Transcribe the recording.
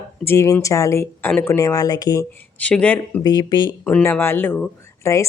జీవించాలి అనుకునే వాళ్ళకి, షుగర్, బీపీ ఉన్న వాళ్ళు రైస్.